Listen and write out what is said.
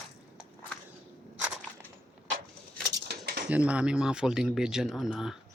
Yan, maraming mga folding bed dyan, oh, na.